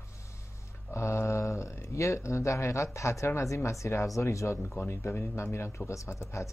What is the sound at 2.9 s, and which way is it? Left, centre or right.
Speech, left.